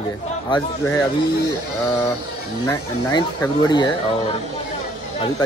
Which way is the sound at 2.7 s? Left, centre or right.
Centre.